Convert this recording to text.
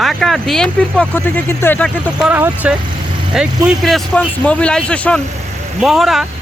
ঢাকা ডিএমপির পক্ষ থেকে কিন্তু এটা কিন্তু করা হচ্ছে। এই quick response mobilisation মহড়া।